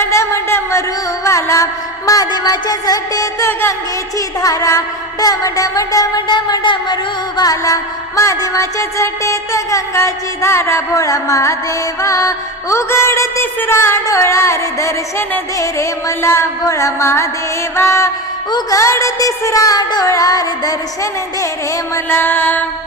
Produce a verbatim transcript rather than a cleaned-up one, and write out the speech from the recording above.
डम डमरूवाला, महादेवाच्या जटेत गंगेची धारा. डम डम डम डम डमरूवाला, महादेवाच्या जटेत गंगाची धारा. भोळा महादेवा, उघड तिसरा डोळा रे, दर्शन दे रे मला. भोळा महादेवा, उघड तिसरा डोळा रे, दर्शन दे रे मला.